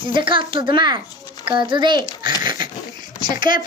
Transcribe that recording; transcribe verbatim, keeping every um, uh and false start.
Size katladım ha. Kağıdı değil. Şaka.